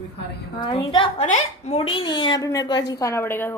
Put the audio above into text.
खा रही है। हाँ नहीं तो, अरे मूड ही नहीं है अभी, मेरे को ऐसे ही खाना पड़ेगा।